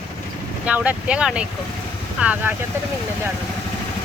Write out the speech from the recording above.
ഞാൻ അവിടെ എത്തിയ കാണേക്കും. ആകാശത്തൊരു മിന്നലാണ്.